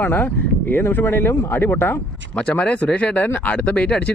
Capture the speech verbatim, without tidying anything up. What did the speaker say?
ആണ്. ഏത് നിമിഷം വേണേലും അടി പൊട്ടാം. മച്ചന്മാരെ, സുരേഷ് ഏട്ടൻ അടുത്ത ബെയ്റ്റ് അടിച്ചിരിക്കുകയാണ്.